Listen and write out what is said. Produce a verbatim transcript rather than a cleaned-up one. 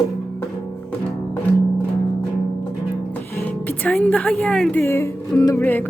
Bir tane daha geldi. Bunu da buraya.